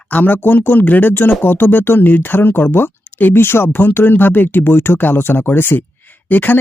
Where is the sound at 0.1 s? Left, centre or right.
Left.